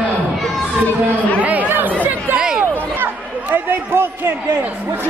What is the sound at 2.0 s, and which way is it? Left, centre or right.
Chatter, right.